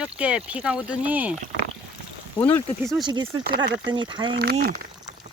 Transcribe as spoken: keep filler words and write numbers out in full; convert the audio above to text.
어저께 비가 오더니 오늘도 비 소식이 있을 줄 알았더니 다행히.